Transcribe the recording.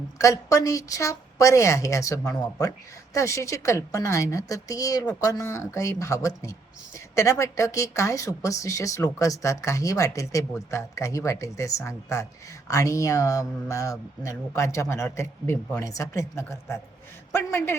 कल्पनेच्या परे आहे असं म्हणू आपण. तर अशी जी कल्पना आहे ना, तर ती लोकांना काही भावत नाही. त्यांना वाटतं की काय सुपरस्टिशियस लोकं असतात, काही वाटेल ते बोलतात, काही वाटेल ते सांगतात आणि लोकांच्या मनावर ते बिंबवण्याचा प्रयत्न करतात. पण मंडळी.